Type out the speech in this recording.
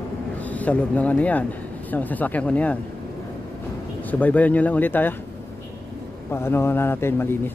Sa loob ng ano yan, isang sasakyan ko na yan. Subaybayan nyo lang ulit tayo. Paano na natin malinis.